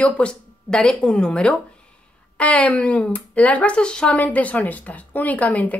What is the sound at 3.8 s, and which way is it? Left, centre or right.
Speech, centre.